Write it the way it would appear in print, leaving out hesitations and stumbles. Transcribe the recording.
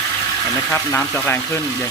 เห็นไหมครับ น้ำจะแรงขึ้นอย่าง